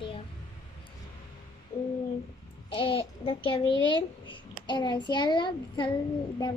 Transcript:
Los que viven en el cielo son de.